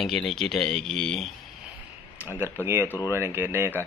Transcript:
Ning kene iki dek iki. Angger bengi ya turu ning kene.